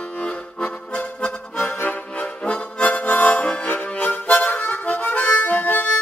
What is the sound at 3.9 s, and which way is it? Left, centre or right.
Harmonica, left.